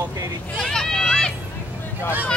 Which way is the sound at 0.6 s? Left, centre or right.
Centre.